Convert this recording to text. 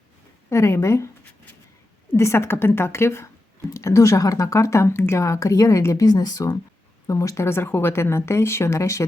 Риби. Десятка пентаклів. Дуже гарна карта для кар'єри, для бізнесу. Ви можете розраховувати на те, що нарешті